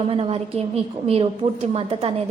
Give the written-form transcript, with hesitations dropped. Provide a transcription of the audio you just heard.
వారికి మీరు పూర్తి మద్దతు అనేది.